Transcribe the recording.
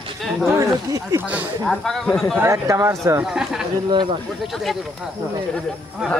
একটা মারছো।